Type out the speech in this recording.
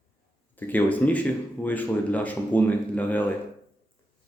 Такі ось ніші вийшли для шампуней, для гелей.